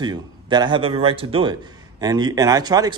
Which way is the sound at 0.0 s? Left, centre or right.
Centre.